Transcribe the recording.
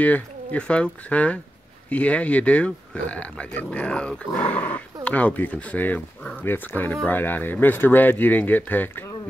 Your folks, huh? Yeah, you do? Ah, my good dog. I hope you can see him. It's kind of bright out here. Mr. Red, you didn't get picked.